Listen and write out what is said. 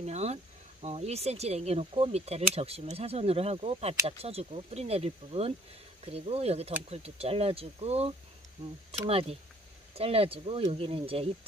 1cm 남겨놓고 밑에를 적심을 사선으로 하고 바짝 쳐주고 뿌리 내릴 부분, 그리고 여기 덩쿨도 잘라주고 두 마디 잘라주고 여기는 이제 잎.